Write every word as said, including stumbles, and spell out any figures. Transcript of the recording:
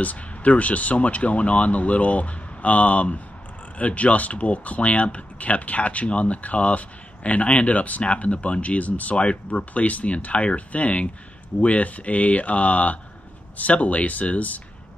There was just so much going on. The little um, adjustable clamp kept catching on the cuff, and I ended up snapping the bungees, and so I replaced the entire thing with a uh, Seba Laces.